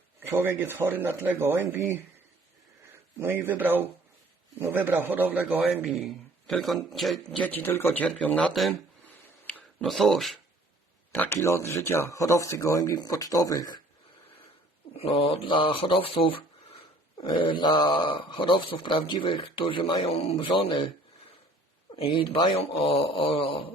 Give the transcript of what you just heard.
Człowiek jest chory na tle gołębi, no i wybrał hodowlę gołębi. Dzieci tylko cierpią na tym. No cóż, taki los życia hodowcy gołębi pocztowych. No, dla hodowców prawdziwych, którzy mają żony i dbają o